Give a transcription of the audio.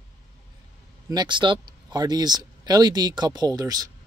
Next up are these LED cup holders.